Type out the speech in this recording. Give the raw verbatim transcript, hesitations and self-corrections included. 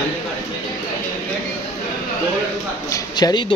शहरी।